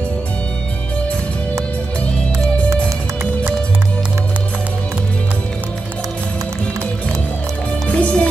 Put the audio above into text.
谢谢。